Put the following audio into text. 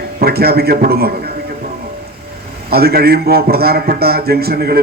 പ്രഖ്യാപിക്കപ്പെടുന്നത്. അത് കഴിയുമ്പോൾ പ്രധാനപ്പെട്ട ജംഗ്ഷനുകളിൽ.